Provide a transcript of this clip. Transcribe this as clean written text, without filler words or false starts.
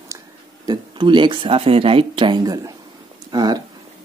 The two legs of a right triangle are.